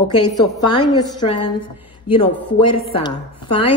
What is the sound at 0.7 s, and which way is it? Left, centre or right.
Speech, centre.